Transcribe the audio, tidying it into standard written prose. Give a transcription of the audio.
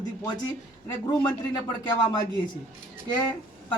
સુધી પહોંચી અને ગૃહમંત્રીને પણ કહેવા માગીએ છીએ કે.